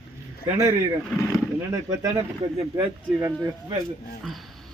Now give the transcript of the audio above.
திணறிடுறேன். என்னென்ன இப்போ தானே கொஞ்சம் பேச்சு வந்து.